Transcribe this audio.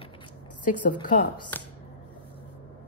Six of Cups.